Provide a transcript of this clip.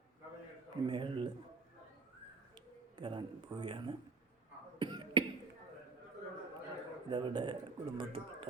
മേളിൽ കയറാൻ പോവുകയാണ്. ഇതവരുടെ കുടുംബത്തിൽപ്പെട്ട.